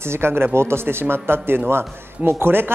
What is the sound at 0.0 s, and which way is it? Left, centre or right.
Speech, right.